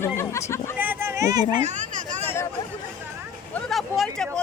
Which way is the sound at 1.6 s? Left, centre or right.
Right.